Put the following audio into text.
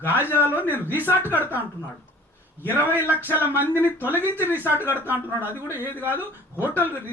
గాజాలో నేను రిసార్ట్ కడతా అంటున్నాడు. 20 లక్షల మందిని తొలగించి రిసార్ట్ కడతా అంటున్నాడు. అది కూడా ఏది కాదు, హోటల్.